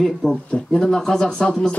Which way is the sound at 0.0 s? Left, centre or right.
Centre.